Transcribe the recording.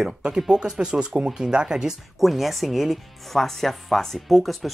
Só que poucas pessoas, como Kindaka diz, conhecem ele face a face. Poucas pessoas.